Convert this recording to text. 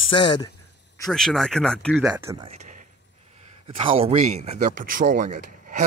Said, Trish and I cannot do that tonight. It's Halloween. They're patrolling it.